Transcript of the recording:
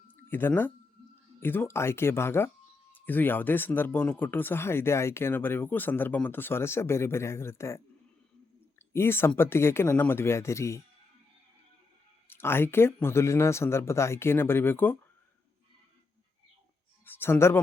ಇದು ಆಯ್ಕೆಯ ಭಾಗ. ಇದು ಯಾವುದೇ ಸಂದರ್ಭವನ್ನು ಕೊಟ್ಟರೂ ಸಹ ಇದೇ ಆಯ್ಕೆಯನ್ನು ಬರೀಬೇಕು. ಸಂದರ್ಭ ಮತ್ತು ಸ್ವಾರಸ್ಯ ಬೇರೆ ಬೇರೆ ಆಗಿರುತ್ತೆ. ಈ ಸಂಪತ್ತಿಗೇಕೆ ನನ್ನ ಮದುವೆಯಾದಿರಿ? ಆಯ್ಕೆ ಮೊದಲಿನ ಸಂದರ್ಭದ ಆಯ್ಕೆಯನ್ನೇ ಬರೀಬೇಕು. ಸಂದರ್ಭ.